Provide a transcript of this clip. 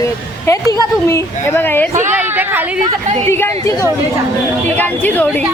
हे तिघा तुम्ही, हे बघा, हे तिघा इथे खाली दिसत, तिघांची जोडी, तिघांची जोडी.